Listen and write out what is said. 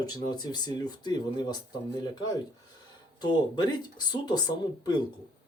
На оці всі люфти, вони вас там не лякають, то беріть суто саму пилку.